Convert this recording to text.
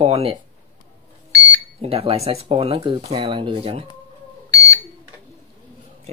នេះយើងដាក់កន្លែងសាច់ spawn ហ្នឹងគឺផ្ងាឡើងលើអញ្ចឹង។